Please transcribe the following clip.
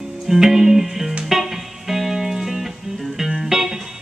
(no speech)